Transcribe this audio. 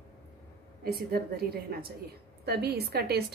ऐसी दरदरी रहना चाहिए, तभी इसका टेस्ट।